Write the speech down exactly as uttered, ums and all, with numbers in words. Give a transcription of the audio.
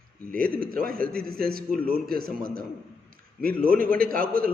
లేదు మిత్రమా, హెల్త్ ఇన్సూరెన్స్కు లోన్కి సంబంధం? మీరు లోన్ ఇవ్వండి, కాకపోతే.